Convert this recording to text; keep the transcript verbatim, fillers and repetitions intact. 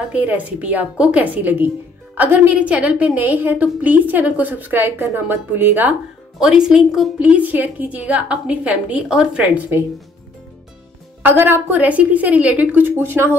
कि रेसिपी आपको कैसी लगी। अगर मेरे चैनल पे नए हैं तो प्लीज़ चैनल को सब्सक्राइब करना मत भूलिएगा और इस लिंक को प्लीज़ शेयर कीजिएगा अपनी फैमिली और फ्रेंड्स में। अगर आपको रेसिपी से रिलेटेड कुछ पूछना हो।